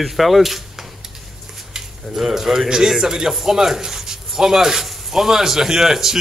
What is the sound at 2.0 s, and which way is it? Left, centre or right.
Speech, centre.